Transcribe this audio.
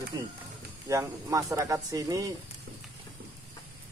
Jadi yang masyarakat sini.